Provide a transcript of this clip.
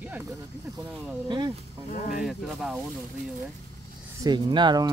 Aquí se ponen los ladrones. Miren, este va hondo el río, ¿ves? Signaron.